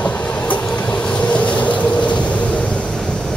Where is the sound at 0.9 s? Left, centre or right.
Left.